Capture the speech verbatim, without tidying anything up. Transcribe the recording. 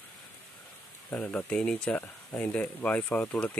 കേട്ടോ, തേനീച്ച അതിന്റെ വായ്ഭാഗത്തൂടെ.